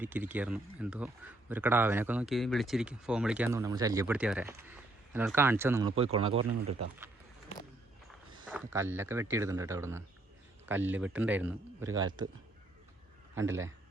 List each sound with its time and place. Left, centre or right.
0.0 s speech: centre
8.4 s speech: centre